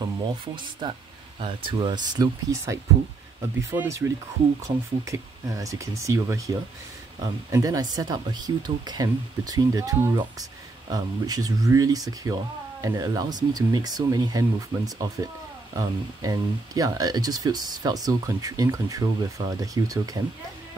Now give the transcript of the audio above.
A Morpho start to a slopey side pull before this really cool kung fu kick, as you can see over here. And then I set up a heel toe cam between the two rocks, which is really secure, and it allows me to make so many hand movements of it. And yeah, it just felt so in control with the heel toe cam.